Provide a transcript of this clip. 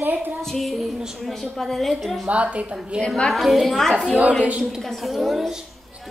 Letras. Sí, una sopa de letras. En mate también. En mate, multiplicaciones. Multiplicaciones.